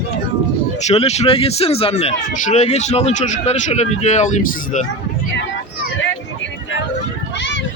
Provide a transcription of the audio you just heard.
Şöyle şuraya geçseniz anne. Şuraya geçin, alın çocukları, şöyle videoya alayım sizi de.